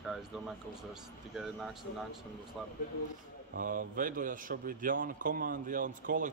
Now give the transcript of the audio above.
Kā es domāju, ka uzvaras tikai nāks un nāks un būs labi. Veidojās šobrīd jauna komanda, jauns kolektīvs.